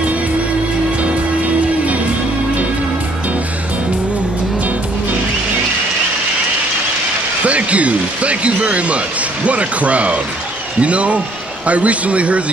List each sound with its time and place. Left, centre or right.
7.4 s speech: right